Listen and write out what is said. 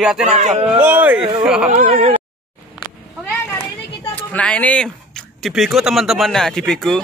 Lihatin aja. Woi. Oke, kali ini kita Nah, ini di bego teman-teman, nah di bego.